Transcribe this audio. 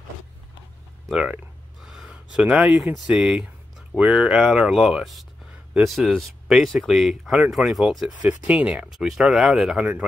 All right, so now you can see we're at our lowest. This is basically 120 volts at 15 amps. We started out at 120